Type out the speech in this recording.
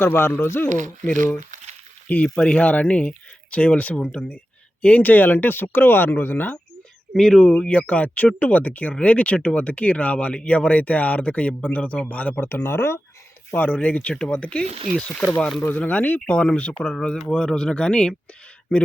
శుక్రవారం రోజు మీరు ఈ పరిహారాన్ని చేయవలసి ఉంటుంది. ఏం చేయాలంటే శుక్రవారం రోజున మీరు ఈ యొక్క చెట్టు వద్దకి, రేగి చెట్టు వద్దకి రావాలి. ఎవరైతే ఆర్థిక ఇబ్బందులతో బాధపడుతున్నారో వారు రేగి చెట్టు వద్దకి ఈ శుక్రవారం రోజున కానీ, పౌర్ణమి శుక్రవారం రోజున కానీ మీరు.